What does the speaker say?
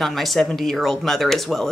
On my 70-year-old mother as well.